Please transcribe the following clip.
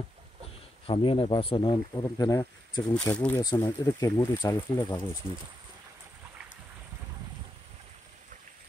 화면에 봐서는 오른편에 지금 계곡에서는 이렇게 물이 잘 흘러가고 있습니다.